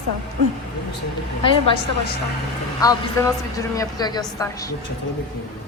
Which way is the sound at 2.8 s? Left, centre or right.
Centre.